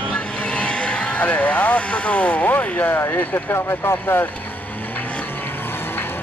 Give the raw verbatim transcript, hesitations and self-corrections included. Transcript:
Allez, un tonneau, oh, il s'est fait remettre en place.